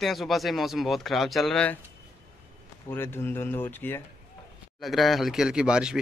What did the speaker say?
हैं सुबह से मौसम बहुत ख़राब चल रहा है, पूरे धुंध धुंध हो चुकी है, लग रहा है हल्की हल्की बारिश भी।